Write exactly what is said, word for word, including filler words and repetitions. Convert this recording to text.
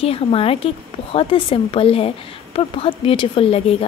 ये हमारा केक बहुत ही सिंपल है पर बहुत ब्यूटीफुल लगेगा।